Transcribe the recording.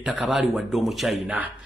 Ettaka baaliwadde Omuchina.